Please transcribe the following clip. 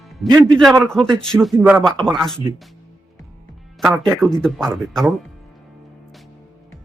BNP যে আবার ক্ষমতায় ছিল তিনবার, আবার আসবে, তারা ট্যাকল দিতে পারবে, কারণ।